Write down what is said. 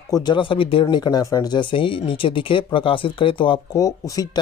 आपको जरा सा भी देर नहीं करना है फ्रेंड्स, जैसे ही नीचे दिखे प्रकाशित करें तो आपको उसी